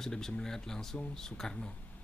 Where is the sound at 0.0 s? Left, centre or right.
Centre.